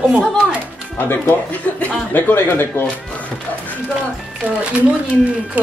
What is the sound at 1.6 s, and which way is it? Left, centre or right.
Speech, left.